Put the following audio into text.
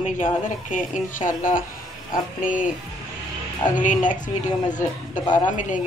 में याद रखें। इंशाअल्लाह अपनी अगली नेक्स्ट वीडियो में दोबारा मिलेंगे।